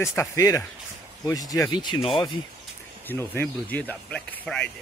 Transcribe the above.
Sexta-feira, hoje dia 29 de novembro, dia da Black Friday.